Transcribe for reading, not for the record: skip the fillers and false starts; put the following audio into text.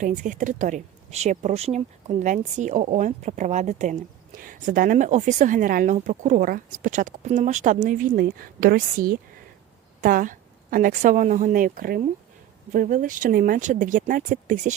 Українських територій, що є порушенням Конвенції ООН про права дитини. За даними Офісу Генерального прокурора, з початку повномасштабної війни до Росії та анексованого нею Криму вивели щонайменше 19 тисяч.